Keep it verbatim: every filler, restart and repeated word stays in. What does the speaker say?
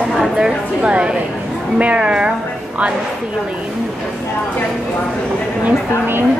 And there's like mirror on the ceiling. Can you see me?